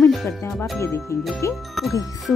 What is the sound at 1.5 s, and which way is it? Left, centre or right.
Speech, centre.